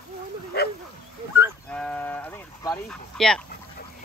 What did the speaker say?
I think it's Buddy. Yeah.